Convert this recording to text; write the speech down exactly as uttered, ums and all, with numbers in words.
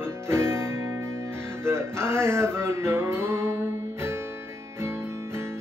Thing that I ever known.